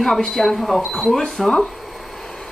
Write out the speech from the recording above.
Habe ich die einfach auch größer.